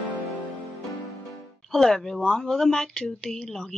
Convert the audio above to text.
Hello everyone, welcome back to the Login.